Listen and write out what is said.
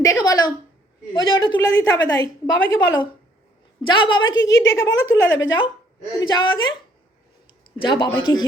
দেখে বলো, ওই যে ওটা তুলে দিতে হবে, তাই বাবাকে বলো, যাও বাবাকে গিয়ে ডেকে বলো, তুলে দেবে। যাও তুমি, যাও আগে, যাও বাবাকে গিয়ে।